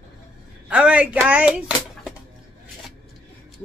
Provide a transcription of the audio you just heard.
All right, guys.